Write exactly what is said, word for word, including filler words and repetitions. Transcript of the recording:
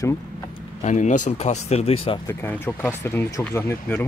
Hani nasıl kastırdıysa artık, yani çok kastırdığını çok zannetmiyorum.